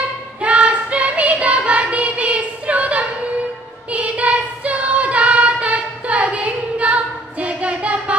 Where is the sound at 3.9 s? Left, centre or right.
Right.